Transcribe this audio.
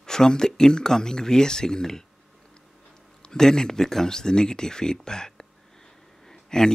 from the incoming VA signal, then it becomes the negative feedback. And